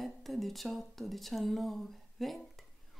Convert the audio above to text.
18, 19, 20.